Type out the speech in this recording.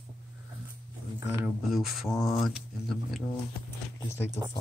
We got a blue font in the middle, just like the font.